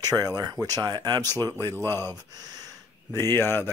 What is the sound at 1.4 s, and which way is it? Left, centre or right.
Speech, right.